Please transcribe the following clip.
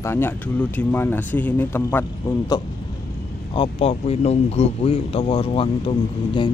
Tanya dulu di mana sih ini tempat untuk apa kuwi nunggu kuwi utawa ruang tunggunya.